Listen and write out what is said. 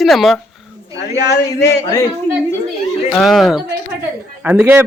అమ్మా. అందుకే.